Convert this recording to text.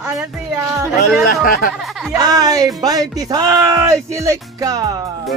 Ano siya? Wala. Ay, 26 si Leka.